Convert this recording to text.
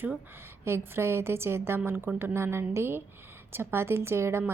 Egg fry అయితే చేద్దాం అనుకుంటున్నానండి. చపాతీలు చేయడం.